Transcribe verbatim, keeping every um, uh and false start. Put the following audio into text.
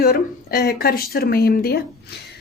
E, karıştırmayayım diye.